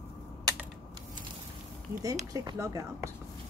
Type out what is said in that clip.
You then click Logout.